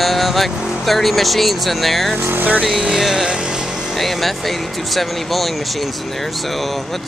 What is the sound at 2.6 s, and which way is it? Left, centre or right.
Speech, centre.